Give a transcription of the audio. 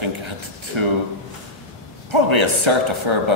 Think had to probably assert a fair